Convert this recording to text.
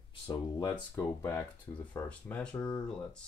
So let's go back to the first measure. Let's